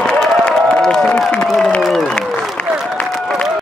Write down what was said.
On the safety for the Maroons.